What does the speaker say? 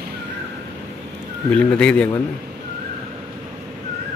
বিল্ডিংটা দেখে দিই একবার না।